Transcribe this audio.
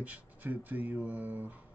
To you.